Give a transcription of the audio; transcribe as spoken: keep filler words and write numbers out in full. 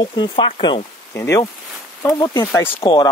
Com um facão, entendeu? Então eu vou tentar escorar.